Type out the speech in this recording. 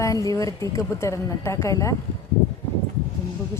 आणली वरती कबुतरांना टाकायला. तुम्ही बघू.